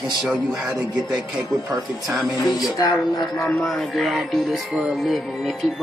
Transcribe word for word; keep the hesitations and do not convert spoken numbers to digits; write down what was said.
Can show you how to get that cake with perfect timing in your Freestyling off my mind, yeah, I do this for a living. If he